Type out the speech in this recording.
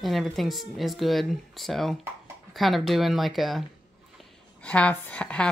And everything is good. So we're kind of doing like a half